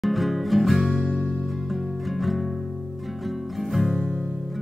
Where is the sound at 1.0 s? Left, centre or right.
Left.